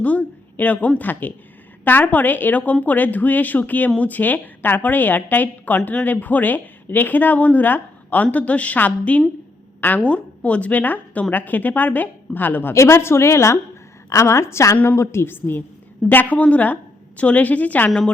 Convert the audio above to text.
শুধু এরকম থাকে। তারপরে এরকম করে ধুয়ে শুকিয়ে মুছে তারপরে এয়ারটাইট কন্টেনারে ভরে রেখে দাও বন্ধুরা। অন্তত 7 দিন আঙুর পচবে না, তোমরা খেতে পারবে ভালোভাবে। এবার চলে এলাম আমার 4 নম্বর টিপস নিয়ে। দেখো বন্ধুরা, চলে এসেছি 4 নম্বর।